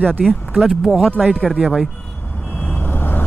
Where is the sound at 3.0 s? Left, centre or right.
Left.